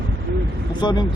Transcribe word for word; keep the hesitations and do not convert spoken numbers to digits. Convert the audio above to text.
목사님.